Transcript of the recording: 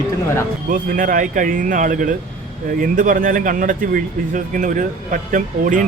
വരാം. Big boss winner ആയി കഴിയുന്ന ആളുകൾ എന്ത് പറഞ്ഞാലും കണ്ണടച്ച് വിശ്വസിക്കുന്ന ഒരു പറ്റം ഓഡിയൻസ്.